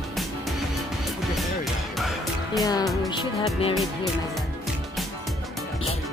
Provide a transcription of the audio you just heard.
Yeah, we should have married here, my love.